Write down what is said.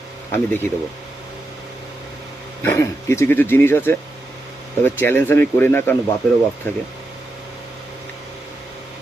আমি দেখিয়ে দেবো। কিছু কিছু জিনিস আছে, তবে চ্যালেঞ্জ আমি করি না, কারণ বাপেরও বাপ থাকে।